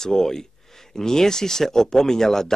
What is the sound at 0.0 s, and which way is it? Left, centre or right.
Speech, centre.